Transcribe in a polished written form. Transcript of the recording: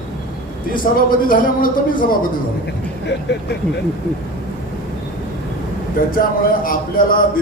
ती सभापती झाल्यामुळे तर मी सभापती झालो. त्याच्यामुळे आपल्याला.